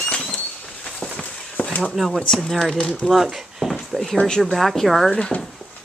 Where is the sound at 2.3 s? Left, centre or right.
Centre.